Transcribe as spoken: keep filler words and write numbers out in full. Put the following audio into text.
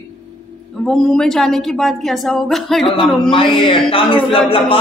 वो मुंह में जाने के बाद कैसा होगा, I don't know. My tongue is.